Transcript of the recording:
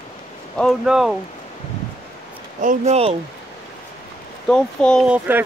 Oh no. Oh no. Don't fall off that.